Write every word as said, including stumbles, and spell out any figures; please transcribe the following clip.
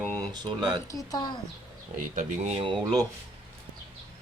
Yung sulat. Nakikita. Ay tabingi yung ulo.